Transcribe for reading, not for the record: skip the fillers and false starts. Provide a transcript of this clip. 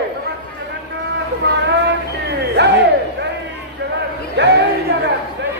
Jagannath Maharaj की जय। जय जगन, जय जगन।